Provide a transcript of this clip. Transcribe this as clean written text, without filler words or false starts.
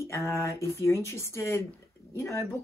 If you're interested, you know, book